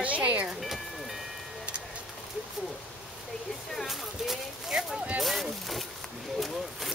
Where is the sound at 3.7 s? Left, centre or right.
Centre.